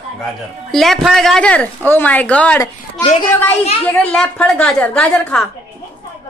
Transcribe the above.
गाजर। ले फड़ गाजर। ओ my God, देख रहे हो गाइस, ये ले फड़ गाजर, गाजर खा।